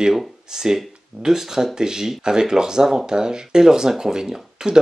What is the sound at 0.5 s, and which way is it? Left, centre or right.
Speech, centre.